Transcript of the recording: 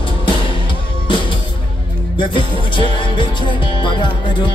Ve vypůjčeném bytě padáme do